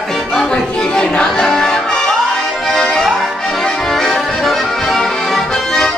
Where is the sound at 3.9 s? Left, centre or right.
Centre.